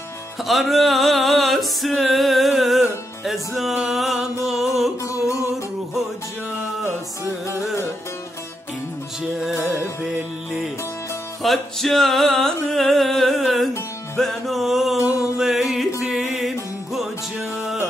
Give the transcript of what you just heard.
Arası, ezan okur hocası. İnce belli Haccanın, ben olaydım kocası.